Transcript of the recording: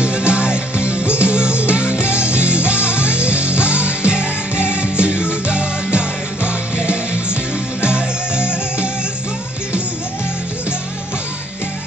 The night. Who will rock and be right? Rockin' into the night, rockin' to the night. Yes, rockin' will end tonight.